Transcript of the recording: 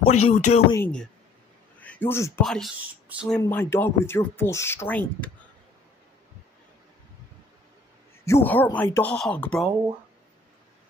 What are you doing? You just body slammed my dog with your full strength. You hurt my dog, bro.